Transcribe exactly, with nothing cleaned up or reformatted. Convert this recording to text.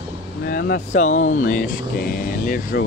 Я на солнышке лежу.